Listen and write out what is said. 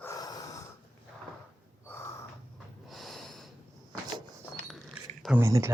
Pero may.